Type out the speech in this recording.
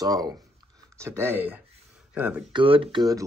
So today, gonna have a good